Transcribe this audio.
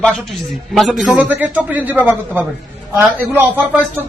62 CC, 62 16 থেকে 24 ইঞ্চি ব্যবহার করতে পারবেন। আর এগুলো অফার প্রাইস।